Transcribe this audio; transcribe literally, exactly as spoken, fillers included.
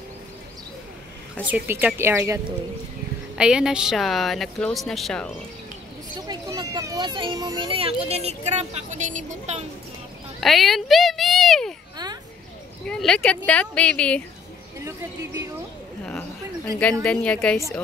Kasi peacock area to eh. Ayan na siya. Nag-close na siya, oh. Gusto kay ko magpakuha sa imo, Minoy. Ako din i-crap, ako din ibutang. Ayun, baby! Ha? Look at that, baby. Look at baby, oh. Ah, ang ganda niya, guys, oh.